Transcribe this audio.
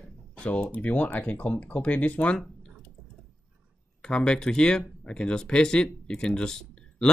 So if you want, I can copy this one, come back to here, I can just paste it. You can just